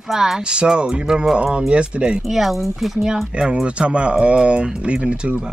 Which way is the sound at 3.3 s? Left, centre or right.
Right.